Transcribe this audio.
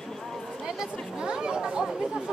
Nein, auch.